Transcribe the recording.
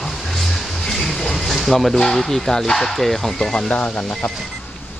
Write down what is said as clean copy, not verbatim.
เรามาดูวิธีการรีเซ็ตเกจของตัว Honda กันนะครับ